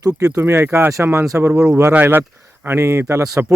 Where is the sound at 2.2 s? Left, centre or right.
Right.